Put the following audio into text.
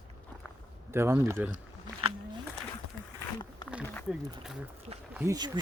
Devam yürüyelim. Hiçbir şey gözükmüyor. Hiçbir.